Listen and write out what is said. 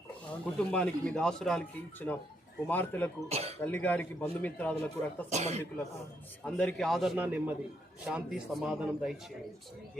కుటుంబానికి, మీ దాసురాలికి ఇచ్చిన కుమార్తెలకు, తల్లిగారికి, బంధుమిత్రాదులకు, రక్త సంబంధికులకు అందరికీ ఆదరణ, నెమ్మది, శాంతి, సమాధానం దయచేయండి.